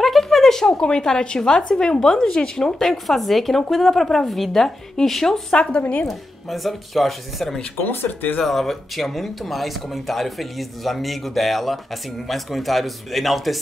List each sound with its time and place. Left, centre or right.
0.0 s a woman's voice: centre
5.6 s a woman's voice: left
6.0 s speech: centre
7.8 s speech: left
8.5 s speech: centre